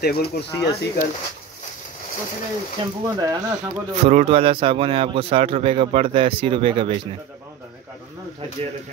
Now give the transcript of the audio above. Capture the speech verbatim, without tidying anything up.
Table कुर्सी ऐसी कल। फ्रूट वाला साबुन है, आपको साठ रुपये का पड़ता है, अस्सी रुपये का बेचना है।